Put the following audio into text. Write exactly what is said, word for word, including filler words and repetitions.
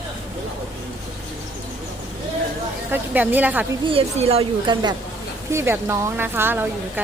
ก็แบบนี้แหละค่ะพี่พี่ FC เราอยู่กันแบบพี่แบบน้องนะคะ เราอยู่กัน